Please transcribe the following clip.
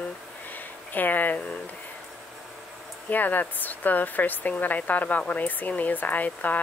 And yeah, that's the first thing that I thought about when I seen these. I thought